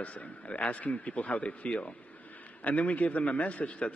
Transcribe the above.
Asking people how they feel. And then we gave them a message that